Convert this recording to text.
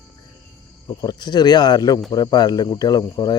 അപ്പോൾ കുറച്ച് ചെറിയ ആരലും കുറേ പരലും കുട്ടികളും കുറേ.